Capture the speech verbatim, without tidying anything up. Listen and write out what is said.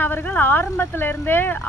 அவர்கள் ஆரம்பத்துல இருந்தே.